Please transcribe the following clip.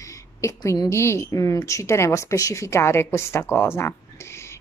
E quindi ci tenevo a specificare questa cosa.